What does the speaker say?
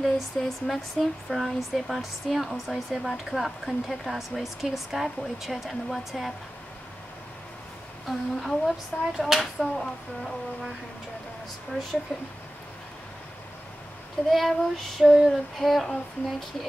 This is Maxine from Ecbot CN, also ECBot Club. Contact us with Kik, Skype, WeChat, and WhatsApp. Our website also offers over $100 free shipping. Today I will show you the pair of Nike.